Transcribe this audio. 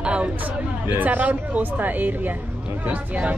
Out. Yes. It's around Posta area. Okay. Yeah.